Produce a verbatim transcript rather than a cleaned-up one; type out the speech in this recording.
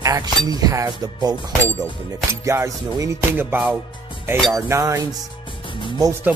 Actually has the bolt hold open. If you guys know anything about A R nines, most of